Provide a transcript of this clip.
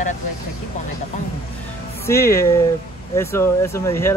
A tu ex equipo, Metapán. Sí, eso me dijeron.